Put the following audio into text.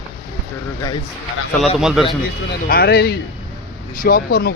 तर गाईज, चला तुम्हाला दर्शन. अरे, शॉप करू.